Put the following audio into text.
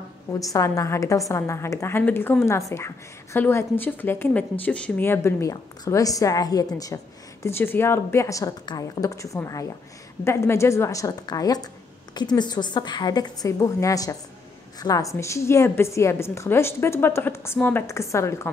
وصرالنا هكذا وصرالنا هكذا. حنمد لكم النصيحة، خلوها تنشف لكن ما تنشفش 100%، تخلوهاش ساعة هي تنشف، تنشف يا ربي 10 دقائق. دوك تشوفوا معايا بعد ما جازوا 10 دقائق كي تمسوا السطح هذاك تصيبوه ناشف خلاص، ماشي يابس يابس، ما تخلوهاش تبات وبعد تروحوا تقسموها بعد تكسر لكم.